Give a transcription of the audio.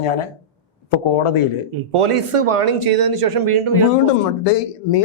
ഞാൻ ഇപ്പൊ കോടതിയിൽ പോലീസ് വാണിംഗ് ചെയ്തതിന് ശേഷം വീണ്ടും വീണ്ടും.